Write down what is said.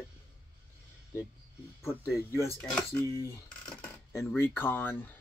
They put the USMC and Recon.